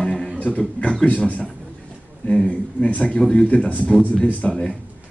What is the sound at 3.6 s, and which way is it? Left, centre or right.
Speech, left.